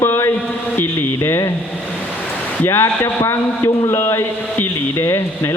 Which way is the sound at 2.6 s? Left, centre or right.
Left.